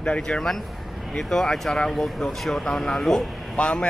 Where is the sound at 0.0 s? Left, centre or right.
Centre.